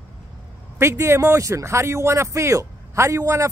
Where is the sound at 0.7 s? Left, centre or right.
Right.